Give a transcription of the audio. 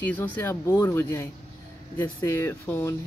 चीज़ों से आप बोर हो जाएं, जैसे फ़ोन।